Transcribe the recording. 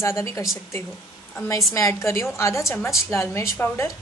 ज़्यादा भी कर सकते हो। अब मैं इसमें ऐड कर रही हूँ आधा चम्मच लाल मिर्च पाउडर।